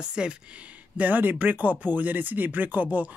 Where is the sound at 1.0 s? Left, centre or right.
Right.